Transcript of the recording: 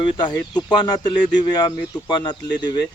कविता आहे तुफानातले दिवे आम्ही तुफानातले दिवे.